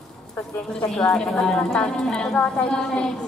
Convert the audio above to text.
そして2着は中島さん、中川大志。